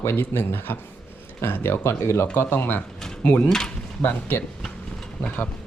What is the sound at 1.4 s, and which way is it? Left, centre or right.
Speech, left.